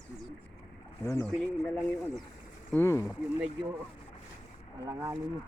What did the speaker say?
Ayan oh. Piliin na lang yung ano, yung medyo alanganin.